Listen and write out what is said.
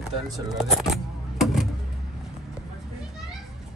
Está el celular de aquí.